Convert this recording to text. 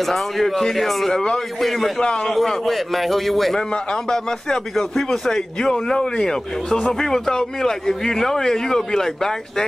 I don't give Kenny on. If I was Kenny McLeod, who you with, man? Who you with? Man, I'm by myself because people say you don't know them. So some people told me, like, if you know them, you gonna be like backstage.